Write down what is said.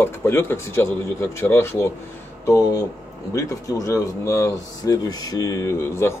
Пойдет, как сейчас вот идет, как вчера шло, то бритовки уже на следующий заход.